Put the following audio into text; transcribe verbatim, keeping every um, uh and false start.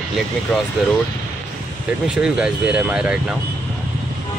Let me cross the road. Let me show you guys where am I right now.